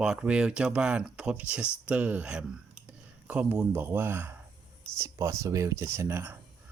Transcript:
ปอร์ตเวลเจ้าบ้านพบเชสเตอร์แฮม ข้อมูลบอกว่า ปอร์ตเวลจะชนะ